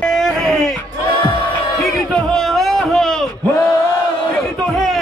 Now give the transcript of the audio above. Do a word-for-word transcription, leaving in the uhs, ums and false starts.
Hey! E gritou ho, ho, ho. E gritou hey.